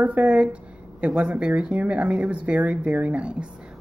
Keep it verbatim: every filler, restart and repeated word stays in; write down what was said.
Perfect. It wasn't very humid. I mean, it was very, very nice.